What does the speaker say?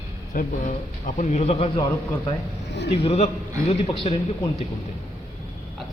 साहेब, आपण विरोधकांचा जो आरोप करताय, ते विरोधी पक्ष नेमके कोणते कोणते?